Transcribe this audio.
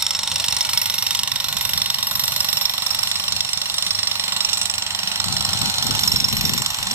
(no speech)